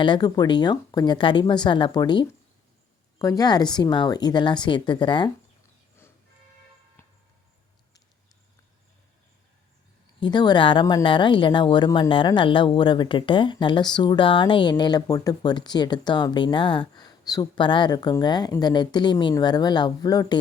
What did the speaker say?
மிளகு பொடியும் கொஞ்சம் கறி மசாலா பொடி, கொஞ்சம் அரிசி மாவு இதெல்லாம் சேர்த்துக்கிறேன். இதை ஒரு அரை மணி நேரம் இல்லைன்னா ஒரு மணி நேரம் நல்லா ஊற விட்டுட்டு நல்லா சூடான எண்ணெயில் போட்டு பொரித்து எடுத்தோம் அப்படின்னா சூப்பராக இருக்குங்க. இந்த நெத்திலி மீன் வறுவல் அவ்வளோ.